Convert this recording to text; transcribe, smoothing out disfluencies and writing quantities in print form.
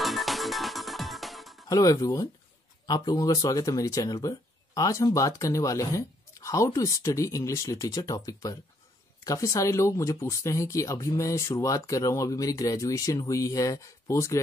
Hello everyone, आप लोगों का स्वागत है मेरे चैनल पर। आज हम बात करने वाले हैं how to study English literature topic पर। काफ़ी सारे लोग मुझे पूछते हैं कि अभी मैं शुरुआत कर रहा हूँ, अभी मेरी ग्रेजुएशन हुई है, पोस्ट।